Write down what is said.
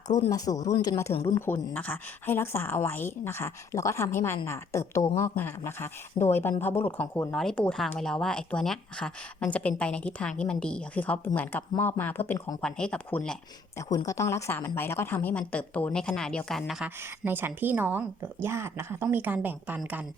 รุ่นมาสู่รุ่นจนมาถึงรุ่นคุณนะคะ ให้รักษาเอาไว้นะคะ แล้วก็ทำให้มันเติบโตงอกงามนะคะ โดยบรรพบุรุษของคุณเนาะได้ปูทางไว้แล้วว่าไอ้ตัวเนี้ยนะคะ มันจะเป็นไปในทิศทางที่มันดีคือเขาเหมือนกับมอบมาเพื่อเป็นของขวัญให้กับคุณแหละ แต่คุณก็ต้องรักษามันไว้แล้วก็ทำให้มันเติบโตในขณะเดียวกันนะคะ ในฉันพี่น้องญาตินะคะ ต้องมีการแบ่งปันกัน